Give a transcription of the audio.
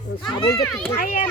শাবল।